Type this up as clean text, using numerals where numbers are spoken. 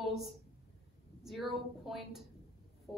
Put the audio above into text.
0.4.